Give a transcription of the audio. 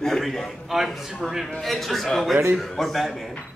Every day. I'm Superman. It's just Ready? Or Batman.